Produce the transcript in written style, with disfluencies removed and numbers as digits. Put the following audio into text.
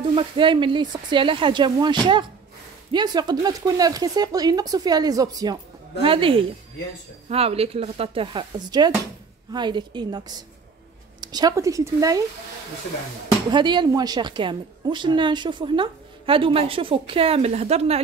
هادوما دائما اللي يسقسي على حاجة moins chère، bien sûr قد ما تكون رخيصة ينقصوا فيها les options. هذه هي. Bien sûr. ها وليك الغطا تاعها زجاج، هاي لك inox. شحال قلت لك؟ 3 ملايين. و700. وهذه هي ال moins cher كامل. واش نشوفوا هنا؟ هادو ما شوفوا كامل هضرنا.